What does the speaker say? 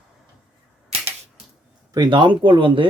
இப்போ இந்த ஆம்கோல் வந்து